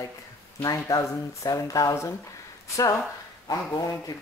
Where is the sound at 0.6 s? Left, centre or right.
Left.